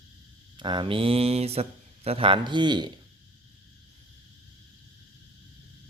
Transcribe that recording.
มีสถานที่